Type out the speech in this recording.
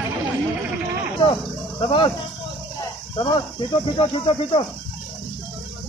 शाबाश शाबाश, खींचो खींचो खींचो खींचो।